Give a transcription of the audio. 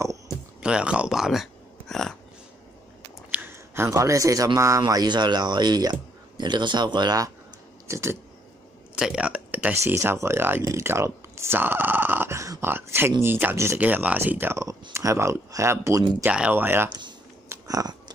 都有舊版嘅，啊。香港呢40蚊或以上就可以有呢個收據啦，即有的士收據啦，如九龍站啊，青衣站專屬機場巴士就係半價優惠啦，啊。